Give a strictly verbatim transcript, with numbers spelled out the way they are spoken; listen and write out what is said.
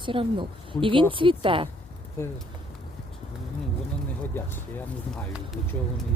Все одно. І він цвіте. Це, ну, воно не годяще, я не знаю, для чого вони.